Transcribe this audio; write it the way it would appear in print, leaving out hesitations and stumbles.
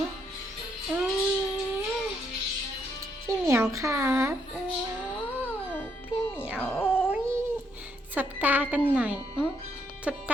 พี่เหมียวครับ พี่เหมียวโอ้ย สบตากันหน่อย สบตา